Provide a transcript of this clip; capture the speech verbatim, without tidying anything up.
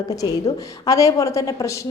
ചെയ്തു. അതേപോലെ തന്നെ പ്രശ്നം.